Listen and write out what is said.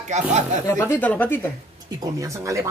Las patitas, las patitas. Y comienzan a levantar.